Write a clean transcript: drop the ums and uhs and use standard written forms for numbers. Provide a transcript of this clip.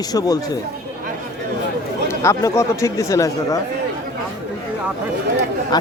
বলছে। আপনি কত ঠিক দিচ্ছেন আজ দাদা?